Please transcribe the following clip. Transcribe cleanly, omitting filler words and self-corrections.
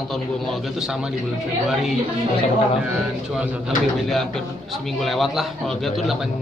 Tahun gue sama Olga tuh sama di bulan Februari dan cuma hampir beda hampir seminggu lewat lah. Olga tuh 8.